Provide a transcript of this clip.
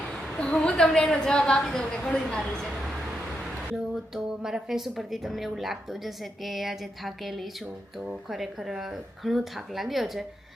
તો હું તમને એનો જવાબ આપી દઉં કે ઘણું સારું છે. હેલો, તો મારા ફેસ ઉપરથી તમને એવું લાગતું જ હશે કે આજે થાકેલી છું, તો ખરેખર ઘણો થાક લાગ્યો છે.